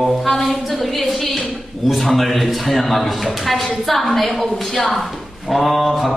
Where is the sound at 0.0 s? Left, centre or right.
Centre.